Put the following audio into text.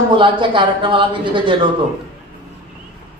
मुलांच्या कार्यक्रमाला मी तिथे गेलो होतो.